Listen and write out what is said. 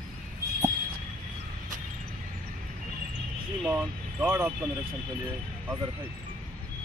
श्रीमान गार्ड आपका निरीक्षण के लिए हाजिर है।